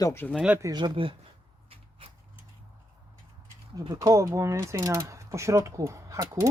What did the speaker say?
Dobrze, najlepiej, żeby koło było mniej więcej na pośrodku haku.